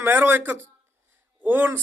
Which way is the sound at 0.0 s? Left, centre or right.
Right.